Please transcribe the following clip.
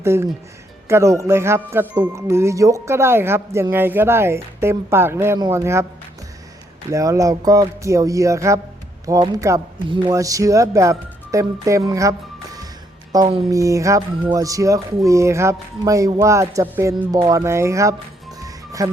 ตึงกระดกเลยครับ กระตุกหรือยกก็ได้ครับ ยังไงก็ได้เต็มปากแน่นอนครับ แล้วเราก็เกี่ยวเหยื่อครับ พร้อมกับหัวเชื้อแบบเต็มๆครับ ต้องมีครับหัวเชื้อคุยครับ ไม่ว่าจะเป็นบ่อไหนครับ